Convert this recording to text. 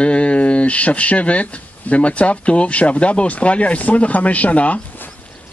שבשבת במצב טוב שעבדה באוסטרליה 25 שנה.